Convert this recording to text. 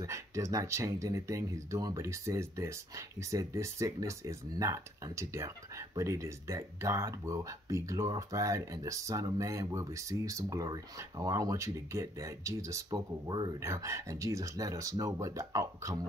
Does not change anything he's doing, but he says this. He said, this sickness is not unto death, but it is that God will be glorified and the Son of Man will receive some glory. Oh, I want you to get that. Jesus spoke a word, and Jesus let us know what the outcome